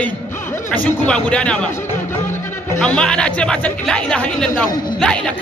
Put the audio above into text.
Kashin ku ba gudana ba, amma ana ce ba ta la ilaha illallah, la ilaha.